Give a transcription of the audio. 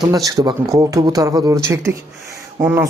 Çıktı bakın, koltuğu bu tarafa doğru çektik. Ondan